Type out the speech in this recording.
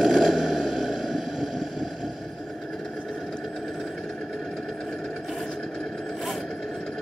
(no speech)